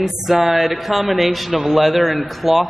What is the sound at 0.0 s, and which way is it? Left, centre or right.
Speech, centre.